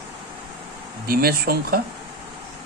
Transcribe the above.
ডিমের সংখ্যা।